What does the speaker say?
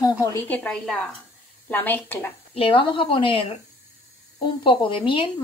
Ajonjolí que trae la mezcla. Le vamos a poner un poco de miel.